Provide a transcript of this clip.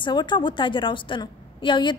ቤተሰቦቿ ቡታጅራ ውስጥ ነው ያው።